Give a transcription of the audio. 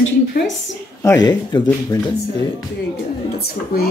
Printing press. Oh yeah, the little printer. So yeah. There you go. That's what we